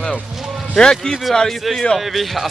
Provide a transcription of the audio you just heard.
You're at Kivu, how do you feel? Baby. I